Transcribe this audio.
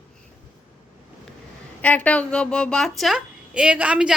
একটা বাচ্চা আমি।